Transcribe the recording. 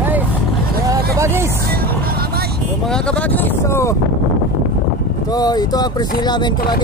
Guys, mga kabagis. So, mga kabagis, so ito ang presyo namin, kabagis.